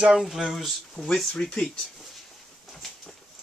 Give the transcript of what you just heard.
Down Blues with repeat.